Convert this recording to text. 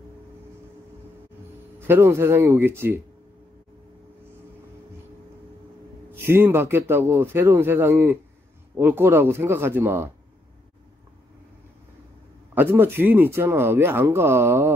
새로운 세상이 오겠지. 주인 바뀌었다고 새로운 세상이 올 거라고 생각하지 마. 아줌마 주인 있잖아. 왜 안 가?